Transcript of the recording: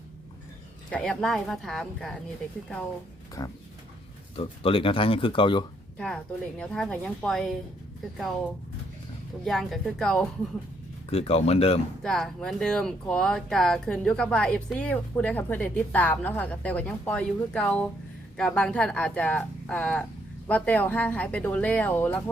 ก็แอดไลน์มาถามก็อันนี้ได้คือเก่า ครับ ตัวเลขแนวทางยังคือเก่าอยู่ ค่ะ ตัวเลขแนวทางก็ยังปล่อยคือเก่า ทุกอย่างก็คือเก่า คือเก่าเหมือนเดิม จ้ะ เหมือนเดิม ขอกะขึ้นอยู่กับว่าเอฟซีผู้ใดค่ะเพิ่นได้ติดตามเนาะค่ะ ก็แต่ก็ยังปล่อยอยู่คือเก่า ก็บางท่านอาจจะว่าแต้วห่างหายไปโดนแล้ว ลาง